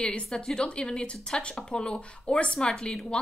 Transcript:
Is that you don't even need to touch Apollo or Smartlead.